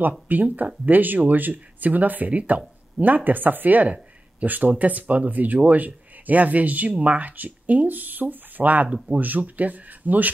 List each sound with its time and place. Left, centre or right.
0.3 s speech: right